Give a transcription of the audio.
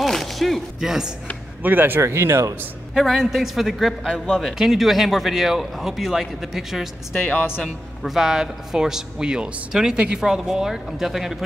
Oh, shoot. Yes. Look at that shirt, he knows. Hey Ryan, thanks for the grip, I love it. Can you do a handboard video? Hope you like the pictures. Stay awesome. Revive Force Wheels. Tony, thank you for all the wall art. I'm definitely gonna be putting